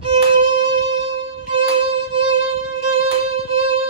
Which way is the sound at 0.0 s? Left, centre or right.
Centre.